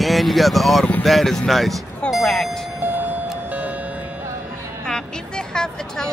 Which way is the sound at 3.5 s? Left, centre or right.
Centre.